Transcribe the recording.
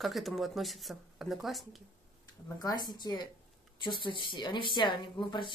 Как к этому относятся одноклассники? Одноклассники чувствуют все, мы практически.